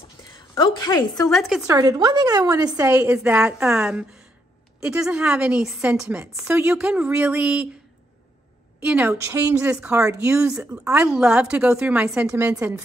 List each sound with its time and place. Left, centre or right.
0.6 s a woman's voice: centre
1.3 s speech: centre
1.7 s a woman's voice: centre
8.8 s a woman's voice: centre